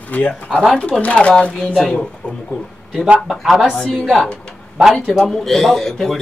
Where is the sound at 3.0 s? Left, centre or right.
Right.